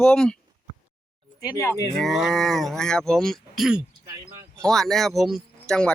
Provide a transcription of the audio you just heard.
ผม เสร็จแล้ว นะครับผม ฮอดนะครับผม จังหวัด